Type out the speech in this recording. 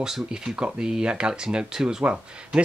Also, if you've got the Galaxy Note 2 as well. And this